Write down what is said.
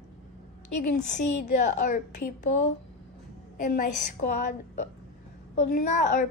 You can see the art people in my squad. Well, they're not art.